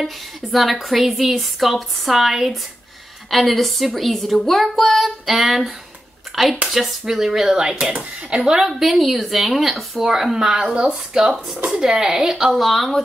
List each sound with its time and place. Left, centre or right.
0.0 s speech: centre
3.3 s speech: centre
8.6 s speech: centre
12.5 s speech: centre